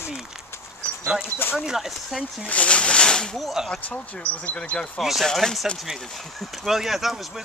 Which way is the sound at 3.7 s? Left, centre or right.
Left.